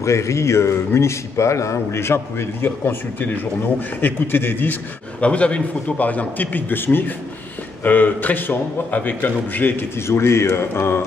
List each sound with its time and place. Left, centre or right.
0.0 s a man's voice: left
5.2 s a man's voice: centre; by 11.1 s left